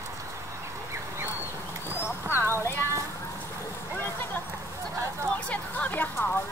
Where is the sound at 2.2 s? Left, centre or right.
Right.